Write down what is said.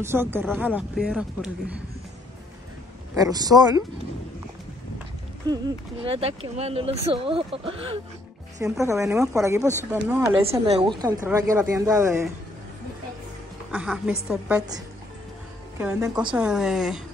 Un sol que raja las piedras por aquí. Pero sol. Me está quemando los ojos. Siempre que venimos por aquí por Supernox, a Alexia le gusta entrar aquí a la tienda de... Ajá, Mr. Pet. Que venden cosas de...